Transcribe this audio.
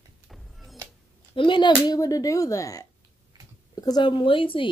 I may not be able to do that because I'm lazy.